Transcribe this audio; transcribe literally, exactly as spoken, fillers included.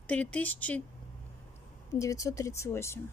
Три тысячи девятьсот тридцать восемь.